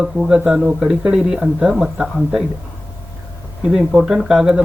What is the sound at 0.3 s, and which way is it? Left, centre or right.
Speech, centre.